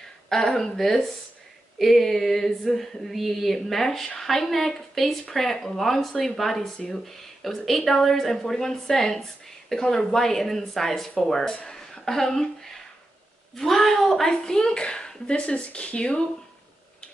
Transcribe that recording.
This is the mesh high neck face print long sleeve bodysuit. It was $8.41. The color white and in the size 4. While I think this is cute,